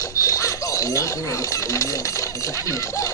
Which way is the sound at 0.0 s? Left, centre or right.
Left.